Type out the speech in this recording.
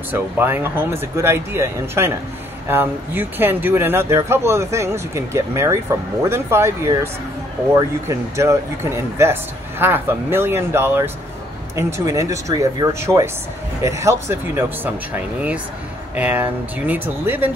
So buying a home is a good idea in China. You can do it another. There are a couple other things. You can get married for more than 5 years, or you can invest $500,000 into an industry of your choice. It helps if you know some Chinese, and you need to live in